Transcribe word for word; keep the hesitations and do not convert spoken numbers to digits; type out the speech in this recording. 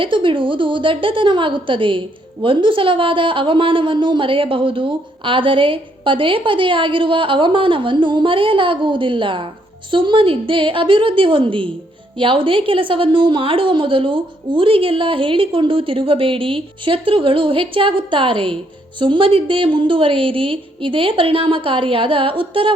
ಮರೆತು ಬಿಡುವುದು ದಡ್ಡತನವಾಗುತ್ತದೆ. ಒಂದು ಸಲವಾದ ಅವಮಾನವನ್ನು ಮರೆಯಬಹುದು, ಆದರೆ ಪದೇ ಪದೇ ಆಗಿರುವ ಅವಮಾನವನ್ನು ಮರೆಯಲಾಗುವುದಿಲ್ಲ. ಸುಮ್ಮನಿದ್ದೇ ಅಭಿವೃದ್ಧಿ ಹೊಂದಿ. ಯಾವುದೇ ಕೆಲಸವನ್ನು ಮಾಡುವ ಮೊದಲು ಊರಿಗೆಲ್ಲ ಹೇಳಿಕೊಂಡು ತಿರುಗಬೇಡಿ, ಶತ್ರುಗಳು ಹೆಚ್ಚಾಗುತ್ತಾರೆ. ಸುಮ್ಮನಿದ್ದೇ ಮುಂದುವರಿಯಿರಿ, ಇದೇ ಪರಿಣಾಮಕಾರಿಯಾದ ಉತ್ತರ.